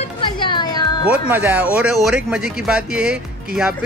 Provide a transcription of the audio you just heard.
मजा आया। बहुत मजा आया। और एक मजे की बात ये है कि यहाँ पे।